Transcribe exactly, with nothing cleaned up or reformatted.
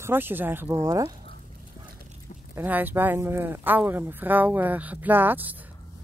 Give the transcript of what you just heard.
Grotje zijn geboren. En hij is bij een oudere mevrouw uh, geplaatst.